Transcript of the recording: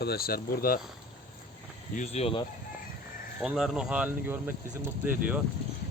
Arkadaşlar burada yüzüyorlar. Onların o halini görmek bizi mutlu ediyor.